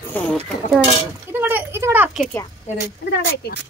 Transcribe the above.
ഇതിങ്ങോട്ട് ഇറക്കിയേക്കാ.